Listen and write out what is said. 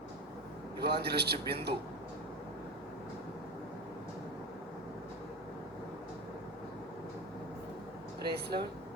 Evangelist Bindu. Praise Lord.